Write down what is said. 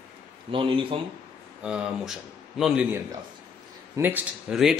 Non-uniform motion, non-linear graph. Next, rate.